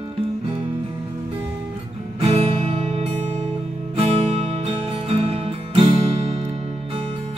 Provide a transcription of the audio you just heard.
(no speech)